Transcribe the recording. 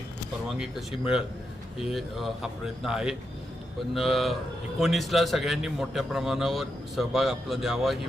परवानगी कशी मिळेल हे हा प्रयत्न आहे. पण 19ला सगळ्यांनी मोठ्या प्रमाणावर सहभाग आपला द्यावा ही.